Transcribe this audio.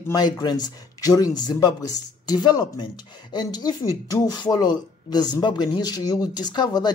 Migrants during Zimbabwe's development. And if you do follow the Zimbabwean history, you will discover that